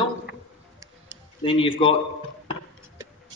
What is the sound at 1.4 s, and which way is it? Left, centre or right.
Speech, centre.